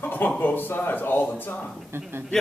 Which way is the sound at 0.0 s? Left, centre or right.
Left.